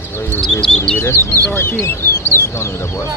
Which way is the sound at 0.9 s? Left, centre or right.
Left.